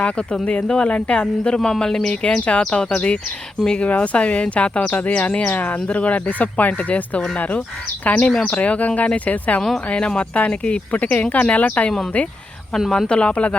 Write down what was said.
తాకుతుంది. ఎందువల్లంటే అందరూ మమ్మల్ని మీకేం చేత అవుతుంది, మీకు వ్యవసాయం ఏం చేత అవుతుంది అని అందరూ కూడా డిసప్పాయింట్ చేస్తూ ఉన్నారు. కానీ మేము ప్రయోగంగానే చేసాము. అయినా మొత్తానికి ఇప్పటికే ఇంకా నెల టైం ఉంది, 1 మంత్ లోపల.